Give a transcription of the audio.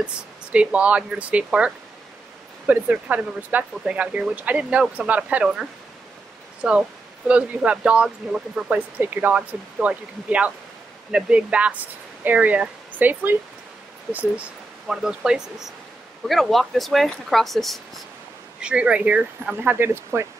It's state law and you're at a state park, but it's a kind of a respectful thing out here, which I didn't know because I'm not a pet owner. So for those of you who have dogs and you're looking for a place to take your dogs and feel like you can be out in a big, vast area safely, this is one of those places. We're gonna walk this way across this street right here. I'm gonna have Dennis point.